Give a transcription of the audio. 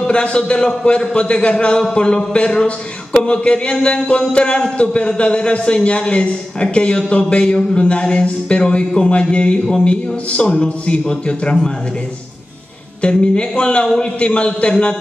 Brazos de los cuerpos desgarrados por los perros, como queriendo encontrar tus verdaderas señales, aquellos dos bellos lunares, pero hoy como ayer, hijo mío, son los hijos de otras madres. Terminé con la última alternativa.